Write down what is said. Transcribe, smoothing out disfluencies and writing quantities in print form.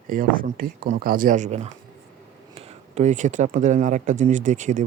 এই অপশনটি কোনো কাজে আসবে না। তো এই ক্ষেত্রে আপনাদের আমি আরেকটা জিনিস দেখিয়ে দেব।